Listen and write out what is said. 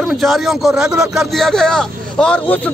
कर्मचारियों को रेगुलर कर दिया गया और उस।